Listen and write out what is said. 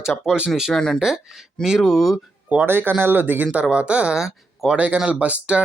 చెప్పవలసిన విషయం ఏంటంటే, మీరు కొడైకెనాల్లో దిగిన తర్వాత కొడైకెనాల్ బస్ స్టాండ్.